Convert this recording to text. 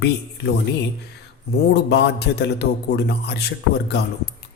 బిలోని మూడు బాధ్యతలతో కూడిన అరిషడ్వర్గాలు.